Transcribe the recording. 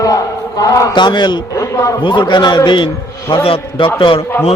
কামেল বুজুর্গানে দিন হযরত ডক্টর।